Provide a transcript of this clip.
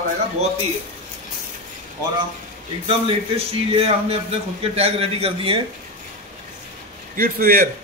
आएगा बहुत ही। और हम एकदम लेटेस्ट चीज़ है, हमने अपने खुद के टैग रेडी कर दिए हैं। Kids wear.